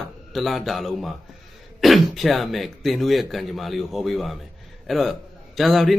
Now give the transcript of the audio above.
တလတာလုံးမှာ ဖြတ်ရမယ့်သင်တို့ရဲ့ကံကြမ္မာလေးကိုဟောပေးပါမယ်။အဲ့တော့ကြာသပတေး။